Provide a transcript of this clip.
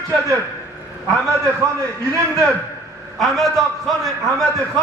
Ülkedir. Ahmet Xanê ilimdir. Ahmet Xanê.